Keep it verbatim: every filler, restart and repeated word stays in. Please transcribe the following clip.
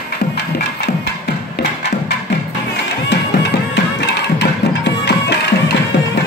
(no speech)